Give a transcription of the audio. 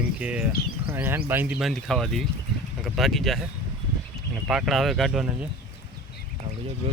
કેમ કે અહીંયા બાંધી બાંધી ખાવા દેવી, કારણ કે ભાગી જાહે. અને પાકડા હવે કાઢવાના છે. આપણે જો.